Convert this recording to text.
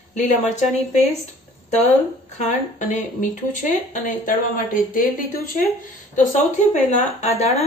લીલા મરચાંની પેસ્ટ, તલ, ખાંડ અને મીઠું છે અને તળવા માટે તેલ લીધું છે. તો સૌથી પહેલાં આ દાણા.